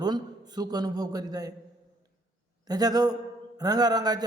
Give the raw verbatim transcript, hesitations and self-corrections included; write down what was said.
सुख अनुभव करीत आहे. त्याच्यात रंगारंगाच्या.